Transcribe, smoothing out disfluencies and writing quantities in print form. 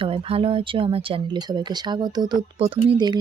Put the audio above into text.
সবাই ভালো আছো। আমার চ্যানেলে সবাইকে স্বাগত। তো প্রথমেই দেখলাম।